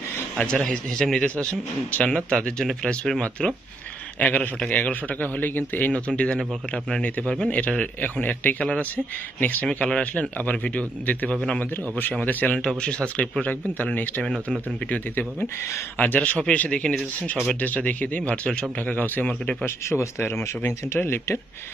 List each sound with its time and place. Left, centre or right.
0.5 s a man's voice: centre
1.2 s a man's voice: centre
4.2 s a man's voice: left
8.0 s speech: left
9.7 s a man's voice: centre; by 12.5 s left
12.5 s speech: centre
14.2 s a man's voice: centre
16.0 s speech: left
17.6 s speech: left
19.6 s speech: left